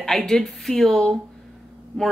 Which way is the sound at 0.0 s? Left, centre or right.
Centre.